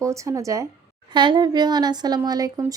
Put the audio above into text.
পৌঁছানো যায়। Hello everyone, আসসালামু আলাইকুম।